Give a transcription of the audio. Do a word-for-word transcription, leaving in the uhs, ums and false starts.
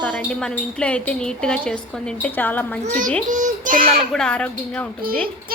మనం ఇంట్లో అయితే నీట్గా చేసుకొని తింటే చాలా మంచిది, పిల్లలకు కూడా ఆరోగ్యంగా ఉంటుంది.